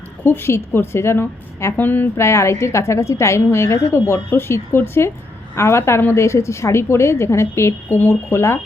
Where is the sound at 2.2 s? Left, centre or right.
Left.